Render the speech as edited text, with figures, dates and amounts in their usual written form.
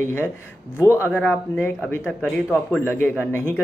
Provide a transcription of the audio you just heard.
है, वो अगर आपने अभी तक करी तो आपको लगेगा, नहीं।